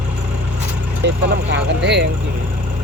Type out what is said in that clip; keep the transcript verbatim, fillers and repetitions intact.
แต่น้ำขางกันแท้จริง.